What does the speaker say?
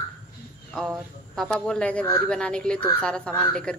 और पापा बोल रहे थे भौरी बनाने के लिए, तो सारा सामान लेकर।